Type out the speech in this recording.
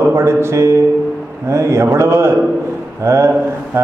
படித்து எவ்வளவு.